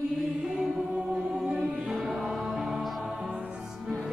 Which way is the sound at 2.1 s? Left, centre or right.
Centre.